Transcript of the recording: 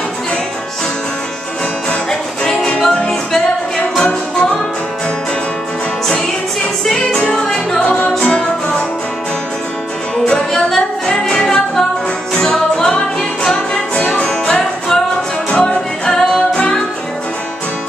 Things. And you think anybody's better get what you want. See, it's easy to ignore trouble when you're living in a bubble. So what are you gonna do when the world don't orbit around you?